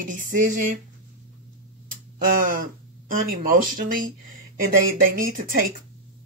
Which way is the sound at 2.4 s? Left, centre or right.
Right.